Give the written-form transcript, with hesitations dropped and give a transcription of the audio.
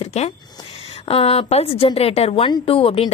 வச்சிருக்கேன். Pulse generator 1 2 அப்படின்ற.